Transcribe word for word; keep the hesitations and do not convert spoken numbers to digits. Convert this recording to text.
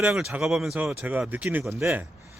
차량을 작업하면서 제가 느끼는 건데.